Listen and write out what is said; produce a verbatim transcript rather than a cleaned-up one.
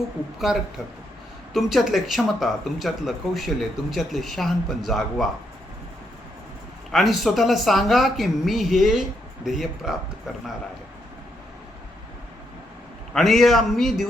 खूप उपकारक ठरतो. तुमच्यातले क्षमता, तुमच्यातलं कौशल्य, तुमच्यातले शहाणपण जागवा आणि स्वतःला सांगा की मी हे ध्येय प्राप्त करणार आहे आणि मी.